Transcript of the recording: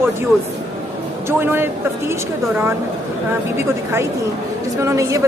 Audios जो इन्होंने तफ्तीश के दौरान बीबी को दिखाई थी, जिसमें उन्होंने ये।